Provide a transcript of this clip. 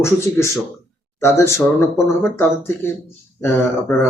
পশু চিকিৎসক, তাদের শরণাপন্ন হবেন। তাদের থেকে আপনারা।